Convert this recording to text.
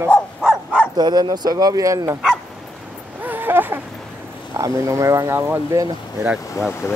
Ustedes no se gobiernan. A mí no me van a morder, no. Mira, wow, qué.